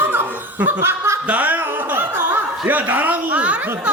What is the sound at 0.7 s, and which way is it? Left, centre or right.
Chuckle, right.